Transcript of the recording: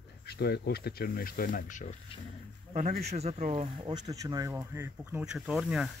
Što je oštećeno i što je najviše oštećeno? Pa najviše je zapravo oštećeno evo i puknuće tornja.